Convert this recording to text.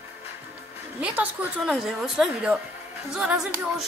Lädt das kurz und dann sehen wir uns gleich wieder. So, da sind wir auch.